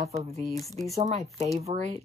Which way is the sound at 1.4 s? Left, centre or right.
Right.